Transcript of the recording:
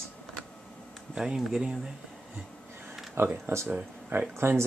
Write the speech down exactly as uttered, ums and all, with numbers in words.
Are you even getting there? Okay, let's go. Alright, cleanse.